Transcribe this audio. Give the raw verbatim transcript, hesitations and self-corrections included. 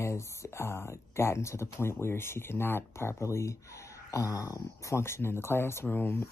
Has uh, gotten to the point where she cannot properly um, function in the classroom.